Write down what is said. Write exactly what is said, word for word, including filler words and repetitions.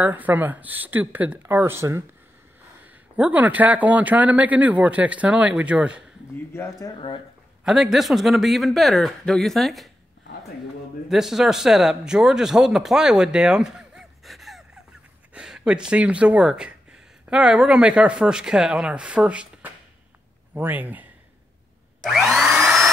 From a stupid arson. We're gonna tackle on trying to make a new vortex tunnel, ain't we, George? You got that right. I think this one's gonna be even better, don't you think? I think it will be. This is our setup. George is holding the plywood down, which seems to work. All right, we're gonna make our first cut on our first ring.